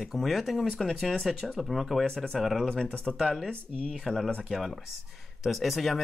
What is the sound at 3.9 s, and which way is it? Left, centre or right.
Speech, centre.